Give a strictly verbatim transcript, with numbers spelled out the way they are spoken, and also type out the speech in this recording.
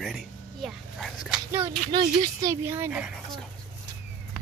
Ready? Yeah. All right, let's go. No, no, you stay behind the No, no, no, let's car. go. Let's go.